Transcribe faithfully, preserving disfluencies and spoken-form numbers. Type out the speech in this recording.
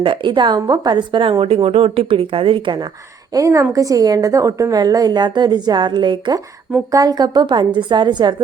ഇതാവുമ്പോൾ പരസ്പരം അങ്ങോട്ടും ഇങ്ങോട്ടും ഒട്ടിപ്പിടിക്കാതിരിക്കാനാണ്. ഇനി നമുക്ക് ചെയ്യേണ്ടത് ഒട്ടും വെള്ളമില്ലാത്ത ഒരു ജാറിലേക്ക് മുക്കാൽ കപ്പ് പഞ്ചസാര ചേർത്ത്.